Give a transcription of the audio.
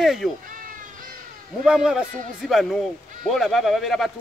Eyo mubaamu abasuubuzi bano boolaba abo babeera.